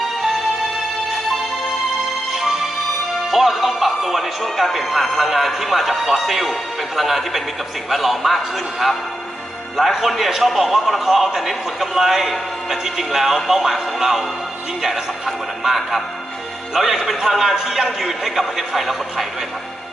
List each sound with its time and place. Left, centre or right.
3.2 s a man's voice: centre
15.6 s a man's voice: centre